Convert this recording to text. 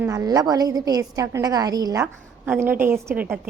നല്ല പോലെ ഇത് പേസ്റ്റ് ആക്കേണ്ട കാര്യമില്ല, അതിന്റെ ടേസ്റ്റ് കിട്ടത്തില്ല.